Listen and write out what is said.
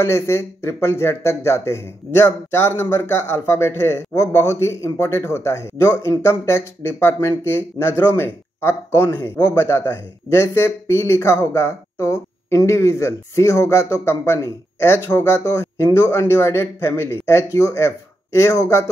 A से ZZZ तक जाते हैं। जब 4 नंबर का अल्फाबेट है वो बहुत ही इम्पोर्टेंट होता है, जो income tax department के नजरों में आप कौन है वो बताता है। जैसे P लिखा होगा तो इंडिविजुअल, C होगा तो कंपनी, H होगा तो Hindu undivided family HUF, A होगा।